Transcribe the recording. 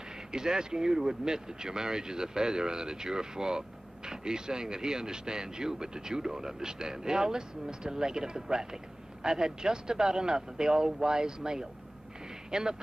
He's asking you to admit that your marriage is a failure and that it's your fault. He's saying that he understands you, but that you don't understand him. Now listen, Mr. Leggett of the Graphic. I've had just about enough of the all-wise male. In the